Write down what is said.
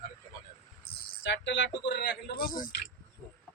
চারটে লাড্ডু করে রাখেন না বাবু।